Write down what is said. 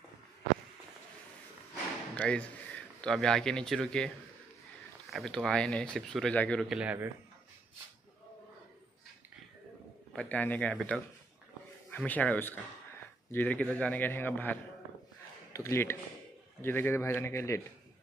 Guys तो अभी आके नीचे रुके, अभी तो आए नहीं, सिर्फ सूरज आके रुके यहाँ पे। पता आने का अभी तक हमेशा है उसका, जिधर किधर जाने का रहेगा बाहर तो लेट, जिधर किधर बाहर जाने का लेट।